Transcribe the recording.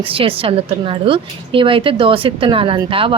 Mix చేసి చల్లుతున్నాడు. ఇవైతే దోస విత్తనాలంట.